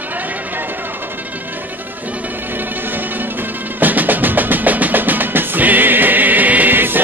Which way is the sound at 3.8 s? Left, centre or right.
Right.